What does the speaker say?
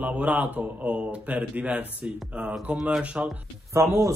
Lavorato per diversi commercial. Famoso.